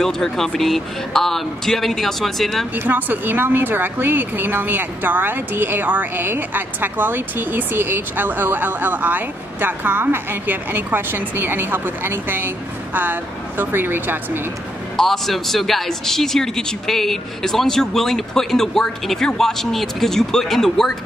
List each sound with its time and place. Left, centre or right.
0.0 s a man's voice: centre
2.7 s speech: right
15.0 s a man's voice: centre